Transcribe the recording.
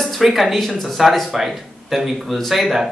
These three conditions are satisfied, then we will say that